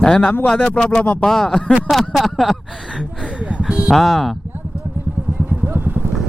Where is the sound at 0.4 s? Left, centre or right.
Centre.